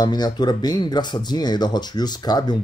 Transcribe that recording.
Uma miniatura bem engraçadinha aí da Hot Wheels, cabe um